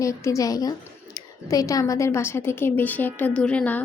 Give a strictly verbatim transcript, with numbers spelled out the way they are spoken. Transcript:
একটি জায়গা। তো এটা আমাদের বাসা থেকে বেশি একটা দূরে না।